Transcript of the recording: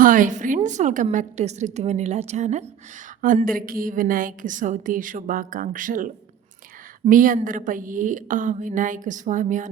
Hi friends, welcome back to Shruti Vanilla channel. అందరికీ వినాయక చవితి శుభాకాంక్షలు. మీ అందరిపై ఆ వినాయక స్వామి.